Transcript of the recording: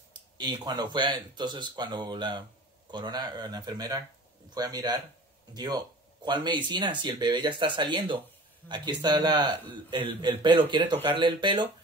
Y cuando fue, entonces cuando la corona, la enfermera fue a mirar, dijo: "¿Cuál medicina? Si el bebé ya está saliendo. Aquí está el pelo, ¿quiere tocarle el pelo?".